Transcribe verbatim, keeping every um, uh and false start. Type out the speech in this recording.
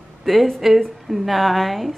This is nice.